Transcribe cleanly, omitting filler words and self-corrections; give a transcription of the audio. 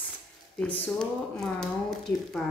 Besok mau dipakai.